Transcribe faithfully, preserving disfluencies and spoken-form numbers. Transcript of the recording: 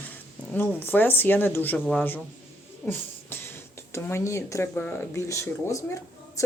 Ну, в S я не дуже влажу. Тобто мені треба більший розмір. Це.